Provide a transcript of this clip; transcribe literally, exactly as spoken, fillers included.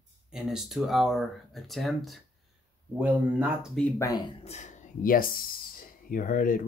In his two-hour attempt will not be banned. Yes, you heard it.